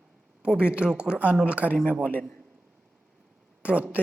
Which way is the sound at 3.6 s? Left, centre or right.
Right.